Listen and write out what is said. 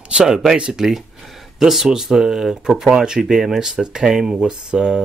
So basically, this was the proprietary BMS that came with